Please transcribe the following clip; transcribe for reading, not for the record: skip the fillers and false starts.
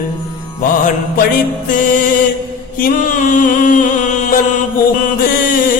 வான் பழித்து இம்மன் புகுந்து.